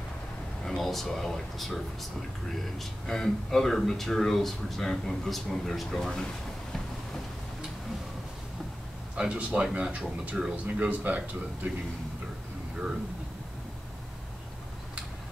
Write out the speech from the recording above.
And also I like the surface that it creates. And other materials, for example, in this one there's garnet. I just like natural materials, and it goes back to that digging in the dirt, in the earth.